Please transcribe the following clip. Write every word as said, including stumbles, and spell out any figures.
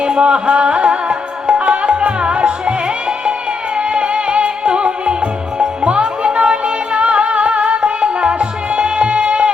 মহা আকাশে তুমি মগ্ন লীলা বিলাসে।